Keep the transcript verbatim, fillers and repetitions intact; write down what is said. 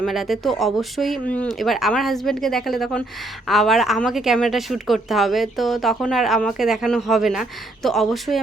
ক্যামেরাতে। তো অবশ্যই এবার আমার হাজব্যান্ডকে দেখালে তখন আবার আমাকে ক্যামেরাটা শ্যুট করতে হবে, তো তখন আর আমাকে দেখানো হবে না। তো অবশ্যই।